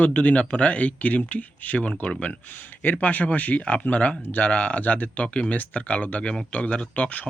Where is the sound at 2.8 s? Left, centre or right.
Left.